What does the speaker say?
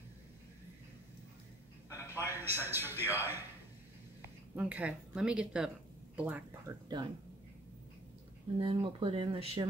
And apply it in the center of the eye. Okay, let me get the black part done. And then we'll put in the shimmer.